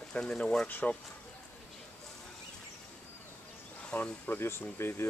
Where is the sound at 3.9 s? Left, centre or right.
Left.